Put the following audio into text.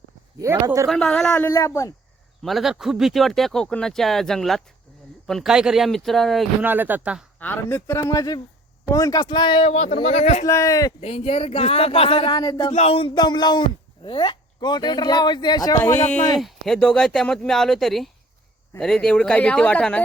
हे कोकण बघायला आलेलो आहे आपण. मला तर खूप भीती वाटते या कोकणाच्या जंगलात, पण काय कर, या मित्र घेऊन आलेत आता. अरे मित्र माझे, फोन कसला आहे, वातावरण बघा कसला आहे. डेंजर नुसतं रान एकदम. लावून दम लावून कोटेटर लावायचे. आता हे दोघं आहेत, त्यामुळे मी आलोय. तरी तरी एवढी काही भीती वाटा नाही.